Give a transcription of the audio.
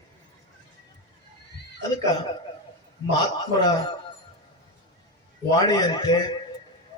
ಅದಕ್ಕ ಮಹಾತ್ಮರ ವಾಣಿಯಂತೆ.